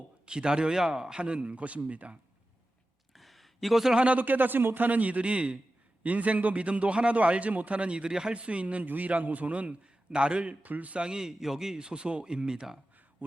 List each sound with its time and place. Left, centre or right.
0.3 s a man's voice: right
3.1 s a sound: centre
4.2 s a man's voice: right
11.0 s speech: centre